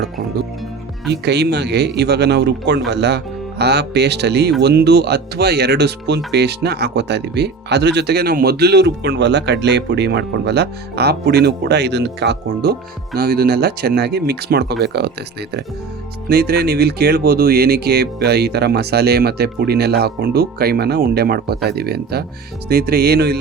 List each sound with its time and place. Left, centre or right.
1.1 s speech: right
16.3 s speech: right